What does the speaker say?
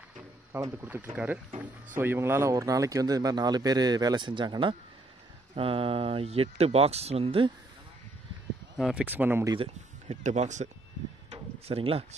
கலந்து கொடுத்துட்ருக்காரு. ஸோ இவங்களால் ஒரு நாளைக்கு வந்து இது மாதிரி 4 பேர் வேலை செஞ்சாங்கன்னா 8 பாக்ஸ் வந்து ஃபிக்ஸ் பண்ண முடியுது. 8 பாக்ஸு, சரிங்களா?